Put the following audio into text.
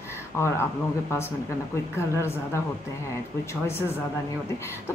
और आप लोगों के पास में करना कोई कलर ज़्यादा होते हैं, कोई चॉइसेस ज़्यादा नहीं होती, तो।